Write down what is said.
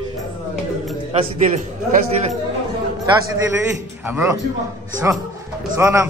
བཀྲ་ཤིས་བདེ་ལེགས། བཀྲ་ཤིས་བདེ་ལེགས། བཀྲ་ཤིས་བདེ་ལེགས། हाम्रो सोनाम।